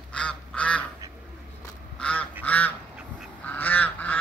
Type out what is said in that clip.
(no speech)